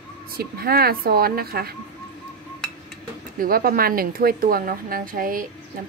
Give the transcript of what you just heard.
15 ช้อนนะคะ หรือว่าประมาณ1ถ้วยตวงเนาะนางใช้น้ำ